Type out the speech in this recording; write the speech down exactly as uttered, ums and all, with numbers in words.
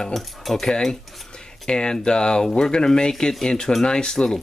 Okay, and uh, we're gonna make it into a nice little